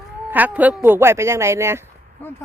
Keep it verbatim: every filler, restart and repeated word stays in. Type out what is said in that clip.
ผักเพิกปลูกไว้เป็นยังไงเนี่ย